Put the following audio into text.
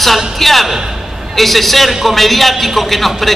Saltear ese cerco mediático que nos